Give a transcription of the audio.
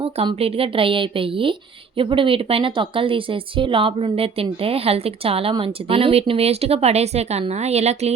కంప్లీట్గా డ్రై అయిపోయి ఇప్పుడు వీటిపైన తొక్కలు తీసేసి లోపల ఉండే తింటే హెల్త్కి చాలా మంచిది. మనం వీటిని వేస్ట్గా పడేసే కన్నా ఇలా క్లీన్.